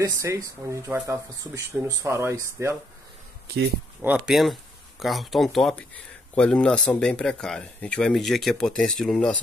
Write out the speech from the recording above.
V6, onde a gente vai estar substituindo os faróis dela, que é uma pena, carro tão top, com a iluminação bem precária. A gente vai medir aqui a potência de iluminação.